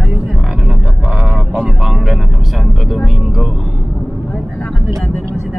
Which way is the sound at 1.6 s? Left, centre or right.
Centre.